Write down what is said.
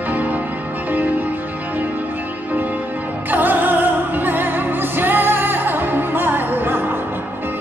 Come and share my life.